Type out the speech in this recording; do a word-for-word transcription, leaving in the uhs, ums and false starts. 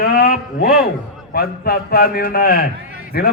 वो पंचाचा निर्णय दिला.